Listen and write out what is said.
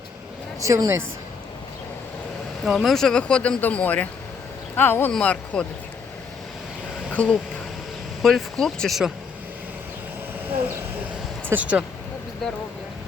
Чи вниз? О, ми вже виходимо до моря. А, он Марк ходить. Клуб. Гольф-клуб чи що? Це що? Клуб здоров'я.